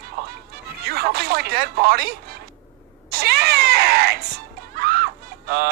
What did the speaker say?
You humping my dead body? Shit!